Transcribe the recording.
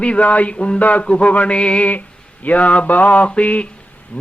புதிதாய் உண்டாக்குபவனே. யா பாகி.